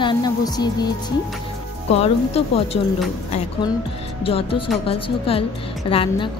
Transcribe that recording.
রান্না বসিয়ে দিয়েছি। গরম তো প্রচণ্ড, এখন যত সকাল সকাল রান্না।